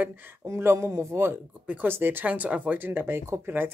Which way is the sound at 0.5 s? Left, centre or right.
Right.